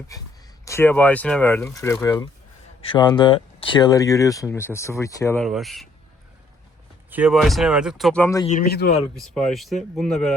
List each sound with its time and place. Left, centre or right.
0.6 s speech: centre
7.1 s speech: centre
8.4 s a man's voice: left
9.1 s speech: centre